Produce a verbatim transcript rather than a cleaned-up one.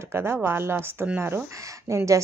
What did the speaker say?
కదా, వాళ్ళు వస్తున్నారు. నేను జస్ట్.